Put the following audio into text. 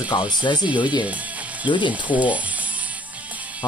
搞实在是有一点拖。好。